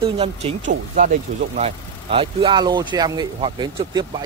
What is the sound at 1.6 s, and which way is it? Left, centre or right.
A man's voice, right.